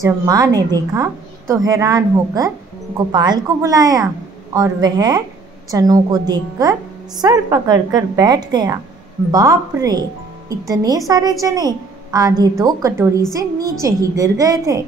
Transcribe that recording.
जब माँ ने देखा तो हैरान होकर गोपाल को बुलाया और वह चनों को देखकर सर पकड़कर बैठ गया। बाप रे, इतने सारे चने, आधे तो कटोरी से नीचे ही गिर गए थे।